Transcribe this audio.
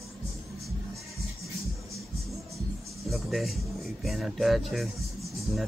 Look there, you can attach it.